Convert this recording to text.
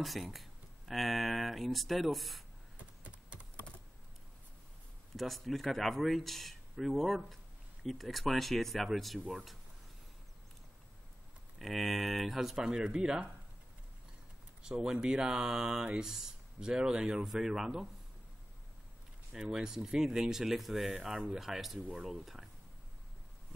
Thing. Instead of just looking at the average reward, it exponentiates the average reward. And it has this parameter beta. So when beta is 0, then you're very random. And when it's infinity, then you select the arm with the highest reward all the time.